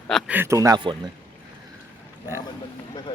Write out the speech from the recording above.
ช่วงหน้าฝนนะ มันไม่ค่อย